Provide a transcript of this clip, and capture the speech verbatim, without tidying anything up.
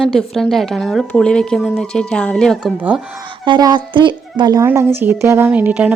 Different ആയിട്ടാണ് നമ്മൾ പുളി വെക്കുന്നതെന്ന് വെച്ചാൽ രാവിലെ വെക്കുമ്പോൾ രാത്രി വല്ലാണ്ട് അങ്ങ് ചീത്തയാവാൻ വേണ്ടിയിട്ടാണ്.